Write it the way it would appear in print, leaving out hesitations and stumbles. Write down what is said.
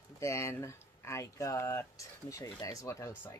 Then I got, let me show you guys what else I